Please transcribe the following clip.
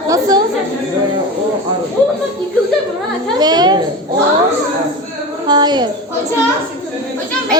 Nasıl? Oğlum bak yıkılacak ha. V O. Hayır. Hocam. Hocam.